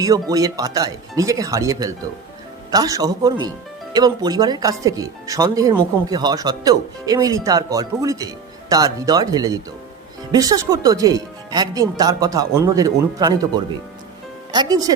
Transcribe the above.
প্রিয় বইয়ের পাতায় নিজেকে হারিয়ে ফেলত। তার সহকর্মী এবং পরিবারের কাছ থেকে সন্দেহের মুখোমুখি হওয়া সত্ত্বেও এমিলি তার গল্পগুলিতে তার হৃদয় ঢেলে দিত। বিশ্বাস করত যে একদিন তার কথা অন্যদের অনুপ্রাণিত করবে। একদিন সে